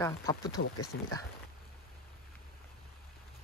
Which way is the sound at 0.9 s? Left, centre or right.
Left.